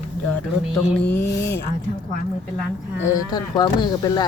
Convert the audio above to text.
จอดรถตรงนี้ ทางขวามือเป็นร้านค้า เออท่านขวามือก็เป็นร้าน